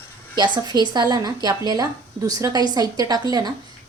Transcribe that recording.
की असा फेस आला ना की आपल्याला दुसरं काही साहित्य टाकलं ना.